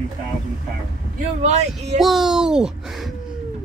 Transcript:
You're right, Ian. Whoa!